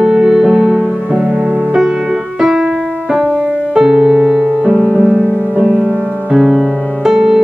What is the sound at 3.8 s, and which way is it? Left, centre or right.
Music, centre.